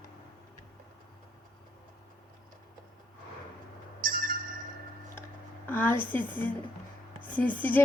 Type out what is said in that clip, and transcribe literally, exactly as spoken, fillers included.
Aa, siz, siz, sinsice.